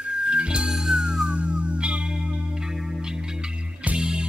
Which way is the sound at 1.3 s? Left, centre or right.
Right.